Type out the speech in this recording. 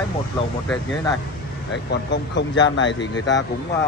Một lầu một trệt như thế này. Đấy, còn không gian này thì người ta cũng